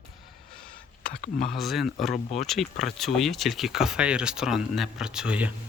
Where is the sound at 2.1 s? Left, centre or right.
Left.